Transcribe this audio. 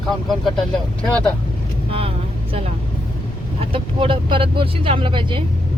खाऊन खाऊन कटाळल्यावर ठेव आता. हा, चला आता पुढं परत बोलशील, जामला पाहिजे.